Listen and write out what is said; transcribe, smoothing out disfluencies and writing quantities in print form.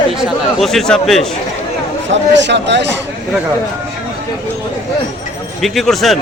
25, 26। 26, 27। বিক্রি করছেন?